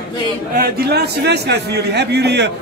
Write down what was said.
Die laatste wedstrijd van jullie, hebben jullie